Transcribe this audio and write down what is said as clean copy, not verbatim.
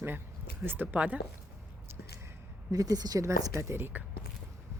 Листопада 2025 рік.